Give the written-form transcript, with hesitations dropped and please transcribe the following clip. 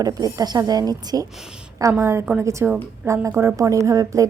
করে প্লেটটা সাজায় নিচ্ছি। আমার কোনো কিছু রান্না করার পরে এইভাবে প্লেট।